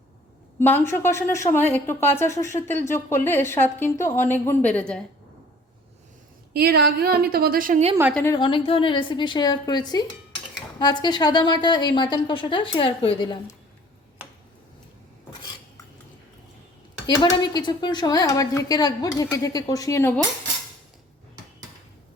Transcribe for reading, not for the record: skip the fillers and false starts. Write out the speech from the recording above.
মাংস কষানোর সময় একটু কাঁচা সর্ষের তেল যোগ করলে এর স্বাদ কিন্তু অনেক গুণ বেড়ে যায়। এর আগেও আমি তোমাদের সঙ্গে মাটনের অনেক ধরনের রেসিপি শেয়ার করেছি। আজকে সাদা মাটা এই মাটন কষাটা শেয়ার করে দিলাম। এবার আমি কিছুক্ষণ সময় আবার ঢেকে রাখবো, ঢেকে ঢেকে কষিয়ে নেব।